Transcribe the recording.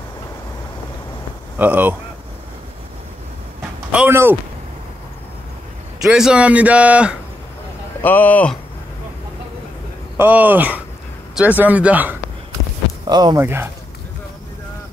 Uh-oh. Oh no! 죄송합니다. Oh, 죄송합니다. Oh my God.